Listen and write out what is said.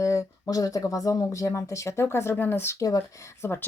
Może do tego wazonu, gdzie mam te światełka zrobione z szkiełek. Zobaczymy.